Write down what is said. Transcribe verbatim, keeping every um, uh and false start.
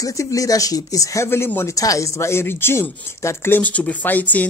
Leadership is heavily monetized by a regime that claims to be fighting.